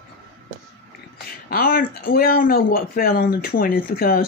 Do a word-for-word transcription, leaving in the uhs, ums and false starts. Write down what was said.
I, we all know what fell on the twentieth because